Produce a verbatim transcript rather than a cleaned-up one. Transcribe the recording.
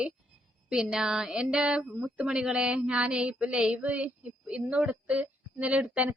പിന്നെ എന്റെ മുത്തുമണികളെ, ഞാൻ ഇപ്പൊ ലൈവ് ഇന്നും എടുത്ത് ഇന്നലെ എടുത്ത്.